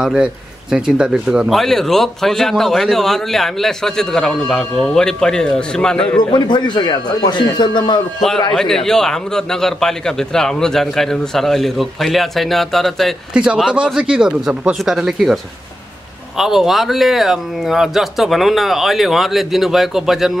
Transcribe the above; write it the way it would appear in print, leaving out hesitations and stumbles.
उहाँहरूले चाहिँ चिन्ता व्यक्त गर्नु। अहिले रोग फैलिया त होइन, उहाँहरूले हामीलाई सचेत गराउनु भएको हो। वरिपरि सीमा रोग पनि फैलिसकेको छ पश्चिम क्षेत्रमा। होइन, यो हाम्रो नगरपालिकाभित्र हाम्रो जानकारी अनुसार अहिले रोग फैलिया छैन, तर चाहिँ ठिक छ। अब तपाईँहरू चाहिँ के गर्नुहुन्छ? पशु कार्यालय के गर्छ? अब उहाँहरूले जस्तो भनौँ न, अहिले उहाँहरूले दिनुभएको बजेटमा।